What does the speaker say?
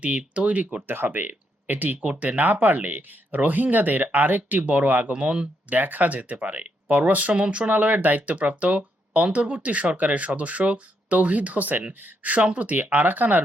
তৈরি করতে হবে। এটি করতে না পারলে রোহিঙ্গাদের আরেকটি বড় আগমন দেখা যেতে পারে। পররাষ্ট্র মন্ত্রণালয়ের দায়িত্বপ্রাপ্ত অন্তর্বর্তী সরকারের সদস্য তৌহিদ হোসেন সম্প্রতি আরাকান।